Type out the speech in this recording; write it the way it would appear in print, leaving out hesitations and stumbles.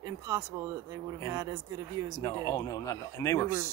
Impossible that they would have had as good a view as we did. Oh no, not at all. And they were